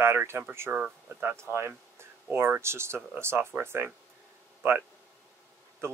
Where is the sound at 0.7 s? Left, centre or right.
Centre.